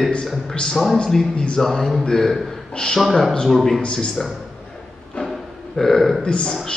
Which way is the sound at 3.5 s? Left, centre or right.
Centre.